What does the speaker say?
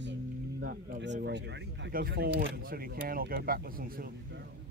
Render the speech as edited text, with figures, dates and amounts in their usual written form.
No, not very well. Go forward until you can, or go backwards until.